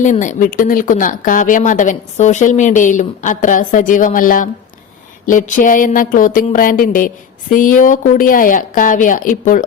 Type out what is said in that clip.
നിന്ന് വിട്ടുനിൽക്കുന്ന കാവ്യ മാധവൻ സോഷ്യൽ മീഡിയയിലും അത്ര സജീവമല്ല. ലക്ഷ്യ എന്ന ക്ലോത്തിംഗ് ബ്രാൻഡിന്റെ CEO കൂടിയായ കാവ്യ ഇപ്പോൾ